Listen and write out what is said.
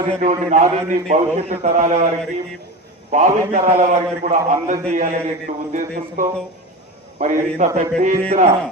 నానుడిని భవిష్యత్తు తరాల వారికి, భావి తరాల వారికి కూడా అందజేయాలనే ఉద్దేశంతో మరి ఇంత పెద్ద ఎత్తున.